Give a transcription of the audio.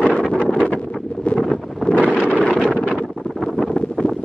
(no speech)